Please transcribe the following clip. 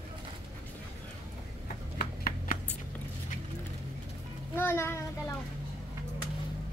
No, no, no te la.